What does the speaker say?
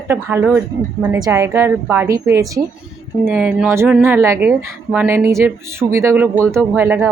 একটা ভালো মানে জায়গার বাড়ি পেয়েছি, নজর না লাগে, মানে নিজের সুবিধাগুলো বলতেও ভয় লাগে।